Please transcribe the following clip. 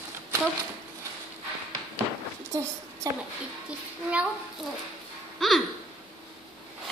So, just some eat this now.